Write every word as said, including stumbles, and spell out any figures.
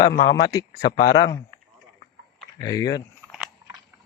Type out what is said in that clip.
Mga kamatik, sa parang. Ayun.